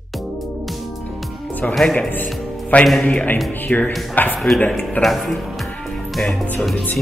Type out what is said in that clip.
So hi guys, finally I'm here after that traffic. And so let's see.